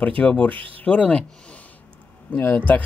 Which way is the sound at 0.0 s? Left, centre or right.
Left.